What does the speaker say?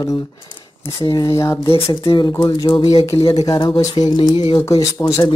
जैसे यहाँ आप देख सकते हैं, बिल्कुल जो भी है क्लियर दिखा रहा हूँ, कोई फेक नहीं है, ये कोई स्पॉन्सर।